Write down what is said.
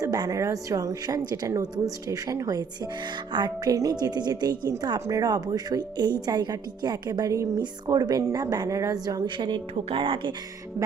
Benaras junction, যেটা নতুন station হয়েছে। আর ট্রেনে যেতে যেতেই কিন্তু আপনারা অবশ্যই এই জায়গাটিকে একেবারেই মিস করবেন না। বেনারস জংশনে ঢোকার আগে।